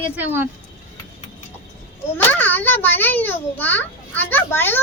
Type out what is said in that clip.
গেছে আমার। ও মা, আমরা বানাই নেবো মা, আমরা বাইরে।